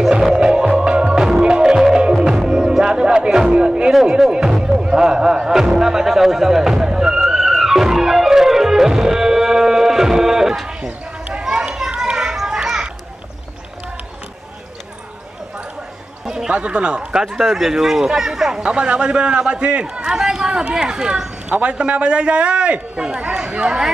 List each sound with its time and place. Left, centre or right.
0.2 s music: centre
3.9 s music: centre
4.3 s music: right
7.2 s music: centre
11.4 s children playing: centre
16.4 s speech: right
17.1 s speech: centre
17.4 s a man's voice: centre; by 23.8 s right